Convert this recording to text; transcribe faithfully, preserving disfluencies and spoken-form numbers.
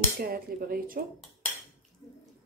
النكهات اللي بغيتو.